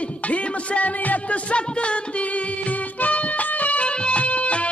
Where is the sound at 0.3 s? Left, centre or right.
Left.